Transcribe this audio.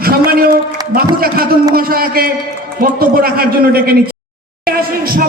সম্মানীয় মাহফুজা খাতুন মহাশয়াকে বক্তব্য রাখার জন্য ডেকে নিচ্ছি। ঐতিহাসিক।